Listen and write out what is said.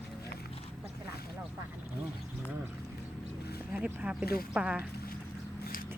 มันฉลาดกว่าเราป่า อ๋อมา ให้พาไปดูปลา